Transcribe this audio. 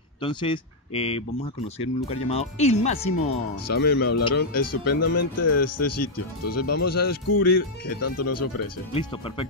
Entonces, vamos a conocer un lugar llamado Il Massimo. Samir, me hablaron estupendamente de este sitio. Entonces vamos a descubrir qué tanto nos ofrece. Listo, perfecto.